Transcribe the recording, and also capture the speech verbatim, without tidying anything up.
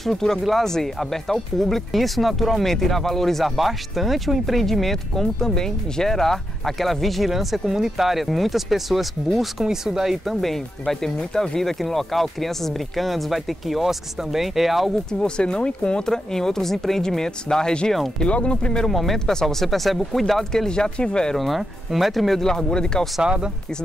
Estrutura de lazer aberta ao público. Isso naturalmente irá valorizar bastante o empreendimento, como também gerar aquela vigilância comunitária. Muitas pessoas buscam isso daí também. Vai ter muita vida aqui no local, crianças brincando, vai ter quiosques também. É algo que você não encontra em outros empreendimentos da região. E logo no primeiro momento, pessoal, você percebe o cuidado que eles já tiveram, né? Um metro e meio de largura de calçada, isso.